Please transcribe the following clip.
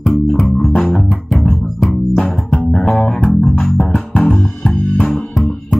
(no speech)